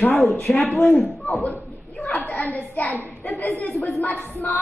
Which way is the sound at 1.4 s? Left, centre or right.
Left.